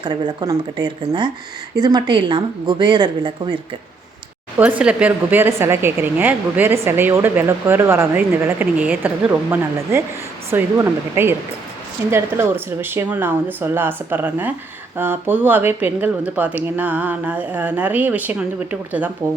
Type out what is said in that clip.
விளக்கும் நம்மக்கிட்ட இருக்குங்க. இது மட்டும் இல்லாமல் குபேரர் விளக்கும் இருக்குது. ஒரு சில பேர் குபேர சிலை கேட்குறீங்க. குபேர சிலையோடு விளக்கோடு வர மாதிரி இந்த விளக்கை நீங்கள் ஏற்றுறது ரொம்ப நல்லது. ஸோ இதுவும் நம்மக்கிட்ட இருக்குது. இந்த இடத்துல ஒரு சில விஷயங்கள் நான் வந்து சொல்ல ஆசைப்பட்றேங்க. பொதுவாகவே பெண்கள் வந்து பார்த்திங்கன்னா நிறைய விஷயங்கள் வந்து விட்டு கொடுத்து தான் போவோம்.